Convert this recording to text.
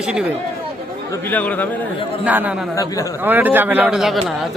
বেশি নিবে। বিলা করে যাবে না? না না না না, আমার এটা যাবে না, ওটা যাবে না।